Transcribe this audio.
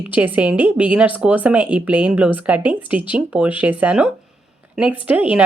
చేసేయండి. బిగినర్స్ కోసమే ఈ plain blouse cutting stitching post చేశాను. నెక్స్ట్ ఈ